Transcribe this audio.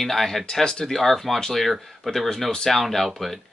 I had tested the RF modulator, but there was no sound output.